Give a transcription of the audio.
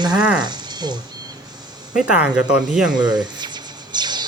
500โอ้ ไม่ต่างกับตอนเที่ยงเลย